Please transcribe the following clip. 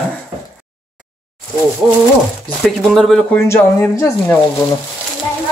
Oho. Biz peki bunları böyle koyunca anlayabileceğiz mi ne olduğunu?